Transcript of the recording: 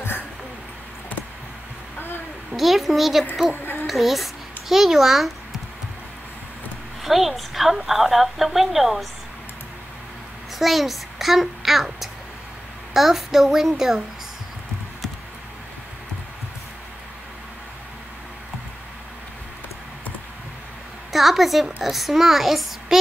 Give me the book, please. Here you are. Flames come out of the windows. Flames come out of the windows. The opposite of small is big.